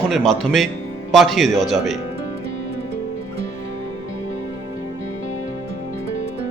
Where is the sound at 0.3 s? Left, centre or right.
Centre.